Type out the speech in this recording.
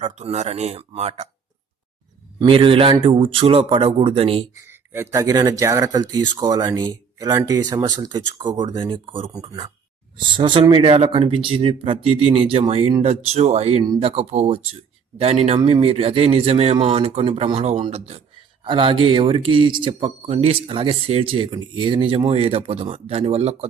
మాట్లాడుతున్నారనే మాట. మీరు ఇలాంటి ఉచ్చులో పడకూడదని, తగిన జాగ్రత్తలు తీసుకోవాలని, ఎలాంటి సమస్యలు తెచ్చుకోకూడదని కోరుకుంటున్నా. సోషల్ మీడియాలో కనిపించింది ప్రతిదీ నిజం అయి ఉండొచ్చు, అయి ఉండకపోవచ్చు. దాన్ని నమ్మి మీరు అదే నిజమేమో అనుకుని భ్రమలో ఉండొద్దు. అలాగే ఎవరికి చెప్పకండి, అలాగే షేర్ చేయకండి. ఏది నిజమో ఏది అబద్ధమో దానివల్ల.